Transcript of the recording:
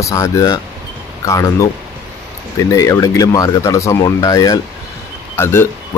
സാധ്യത കാണുന്നു. പിന്നെ എവിടെയെങ്കിലും മാർഗതടസ്സം ഉണ്ടായാൽ അത്.